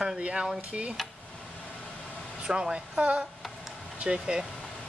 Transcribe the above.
Turn the Allen key. It's wrong way. JK.